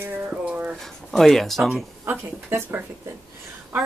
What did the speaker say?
Or Oh yes. Okay, that's perfect then. All